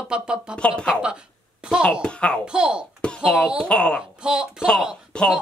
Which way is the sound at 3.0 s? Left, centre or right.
Left.